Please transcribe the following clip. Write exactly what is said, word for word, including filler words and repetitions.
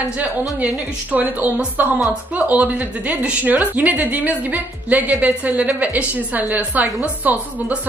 Bence onun yerine üç tuvalet olması daha mantıklı olabilirdi diye düşünüyoruz. Yine dediğimiz gibi L G B T'lere ve eşcinsellere saygımız sonsuz. Bunu da